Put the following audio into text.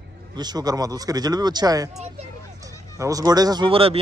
विश्वकर्मा, तो उसके रिजल्ट भी अच्छे आए हैं। उस घोड़े से सुपर अभी।